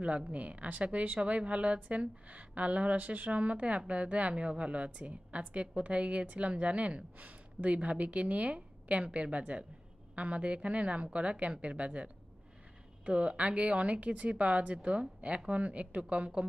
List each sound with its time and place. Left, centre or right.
0.3 s a woman's voice: right